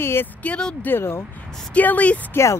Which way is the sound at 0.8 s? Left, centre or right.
Left.